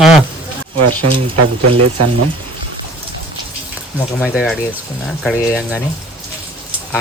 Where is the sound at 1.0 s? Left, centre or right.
Right.